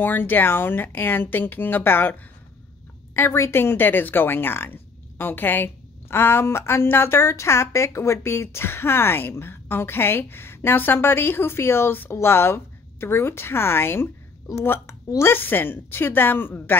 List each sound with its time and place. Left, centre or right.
0.0 s speech: left
3.2 s speech: left